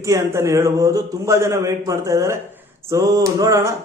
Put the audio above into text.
ಅಂತಾನೆ ಹೇಳ್ಬೋದು. ತುಂಬಾ ಜನ ವೇಟ್ ಮಾಡ್ತಾ ಇದ್ದಾರೆ. ಸೊ ನೋಡೋಣ.